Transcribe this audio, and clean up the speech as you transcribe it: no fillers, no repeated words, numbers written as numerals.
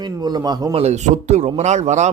மூலமாகவும் அல்லது சொத்து ரொம்ப நாள் வராமல்.